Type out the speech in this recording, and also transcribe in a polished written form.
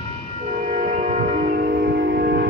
(no speech)